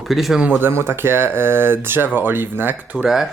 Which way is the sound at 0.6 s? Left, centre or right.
Right.